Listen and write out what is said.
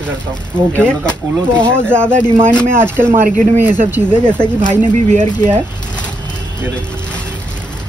करता हूँ। ओके, बहुत ज़्यादा डिमांड में आजकल मार्केट में ये सब चीज़ें, जैसा कि भाई ने भी वेयर किया है। ये देखो।